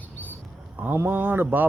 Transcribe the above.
আমার বাবা।